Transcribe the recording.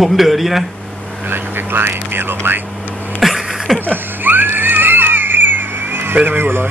ผมเด๋อดีนะ เวลาอยู่ใกล้ๆมีอารมณ์ไหม ไปทำไมหัวเราะ